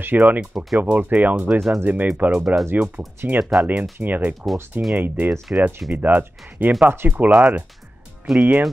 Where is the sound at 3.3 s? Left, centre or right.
Centre.